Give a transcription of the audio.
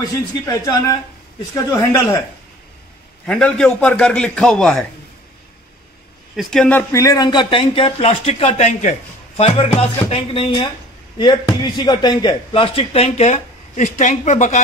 Machines की पहचान है, इसका जो हैंडल है, हैंडल के ऊपर गर्ग लिखा हुआ है। इसके अंदर पीले रंग का टैंक है, प्लास्टिक का टैंक है, फाइबर ग्लास का टैंक नहीं है, ये पीवीसी का टैंक है, प्लास्टिक टैंक है। इस टैंक पे बकायदा।